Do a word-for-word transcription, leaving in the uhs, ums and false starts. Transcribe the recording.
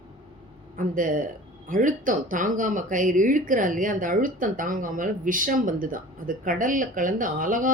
அந்த அழுத்தம் தாங்காமல், கயிறு இழுக்கிறா இல்லையா, அந்த அழுத்தம் தாங்காமல் விஷம் வந்துதான் அது கடலில் கலந்து அழகா.